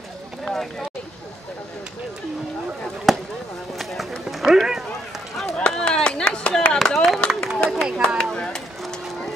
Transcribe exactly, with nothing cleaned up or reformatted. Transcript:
All right, nice job, Dalton. It's okay, Kyle.